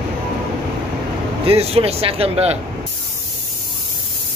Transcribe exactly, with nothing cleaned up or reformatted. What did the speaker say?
تنزل الصبح الساعة كام بقى؟